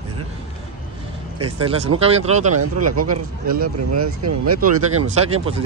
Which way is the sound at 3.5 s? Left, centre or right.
Right.